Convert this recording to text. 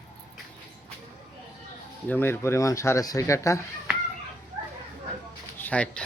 জমির পরিমাণ 6.5 কাঠা, 60।